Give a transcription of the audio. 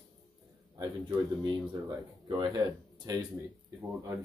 I've enjoyed the memes that are like, go ahead, tase me. It won't.